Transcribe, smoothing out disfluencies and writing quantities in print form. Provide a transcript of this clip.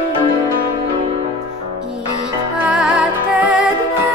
Így hát, kedves.